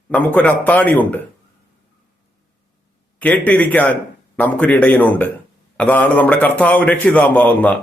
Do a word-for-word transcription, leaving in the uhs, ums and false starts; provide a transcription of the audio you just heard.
നമുക്കൊരത്താണിയുണ്ട്, കേട്ടിരിക്കാൻ നമുക്കൊരിടയനുണ്ട്. അതാണ് നമ്മുടെ കർത്താവ് രക്ഷിതാവാകുന്ന.